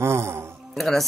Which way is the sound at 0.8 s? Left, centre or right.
Centre.